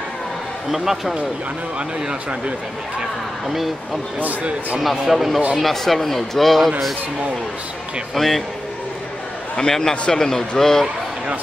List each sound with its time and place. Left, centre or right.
0.7 s speech: centre
3.0 s speech: centre
5.6 s speech: centre
8.1 s a man's voice: centre
9.6 s a man's voice: left